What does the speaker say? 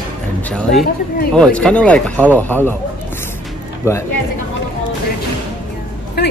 And jelly. Oh, it's kind of like halo halo, but Yeah, it's like a halo halo.